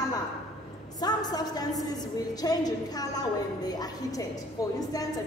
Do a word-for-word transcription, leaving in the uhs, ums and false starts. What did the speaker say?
Color. Some substances will change in color when they are heated. For instance, a